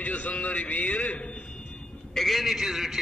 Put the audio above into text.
Sundari Veer. Again it is written.